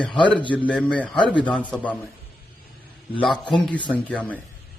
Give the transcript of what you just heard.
हर जिले में, हर विधानसभा में लाखों की संख्या में।